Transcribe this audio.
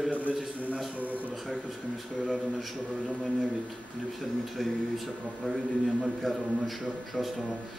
2012 року до Харківської міської ради надійшло повідомлення від Ліпся Дмитра Юрійовича про проведення 05.06.